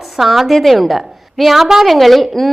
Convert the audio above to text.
സാധ്യതയുണ്ട്. വ്യാപാരങ്ങളിൽ